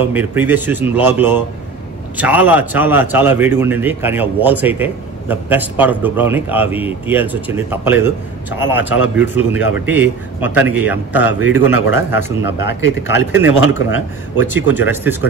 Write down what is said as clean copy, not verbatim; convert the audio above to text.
మీరు ప్రీవియస్ చూసిన వ్లాగ్లో చాలా చాలా చాలా వేడిగా ఉండింది, కానీ ఆ వాల్స్ అయితే the best part of Dubrovnik. అవి తీయాల్సి వచ్చింది, తప్పలేదు. చాలా చాలా బ్యూటిఫుల్గా ఉంది కాబట్టి మొత్తానికి అంత వేడిగా ఉన్నా కూడా అసలు నా బ్యాక్ అయితే కాలిపోయిందేమో అనుకున్నా. వచ్చి కొంచెం రెస్ట్ తీసుకొని.